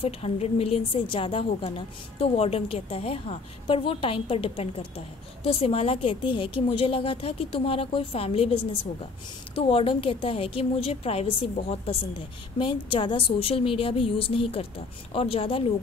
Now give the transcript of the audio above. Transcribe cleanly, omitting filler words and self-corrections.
100 million से ज़्यादा होगा ना? तो वॉर्डम कहता है हाँ, पर वो टाइम पर डिपेंड करता है। तो सिमाला कहती है कि मुझे लगा था कि तुम्हारा कोई फैमिली बिजनेस होगा। तो वॉर्डम कहता है कि मुझे प्राइवेसी बहुत पसंद है, मैं ज़्यादा सोशल मीडिया भी यूज़ नहीं करता और ज़्यादा लोगों।